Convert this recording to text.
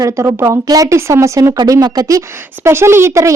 ಹೇಳ್ತಾರೋ ಬ್ರಾಂಕೈಟಿಸ್ ಸಮಸ್ಯೆನೂ ಕಡಿಮೆ ಆಕತಿ. ಸ್ಪೆಷಲಿ ಈ ಥರ.